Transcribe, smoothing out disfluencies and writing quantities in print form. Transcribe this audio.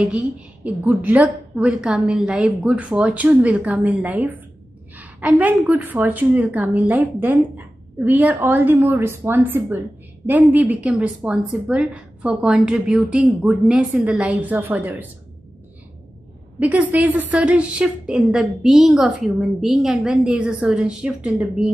Good luck will come in life, good fortune will come in life. And when good fortune will come in life, then we are all the more responsible. Then we become responsible for contributing goodness in the lives of others. Because there is a certain shift in the being of human being, and when there is a certain shift in the being